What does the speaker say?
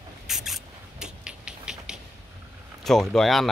Trời, đòi ăn à?